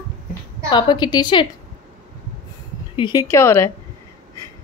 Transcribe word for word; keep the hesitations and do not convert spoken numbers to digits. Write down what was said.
पापा की T shirt. ये क्या हो रहा है?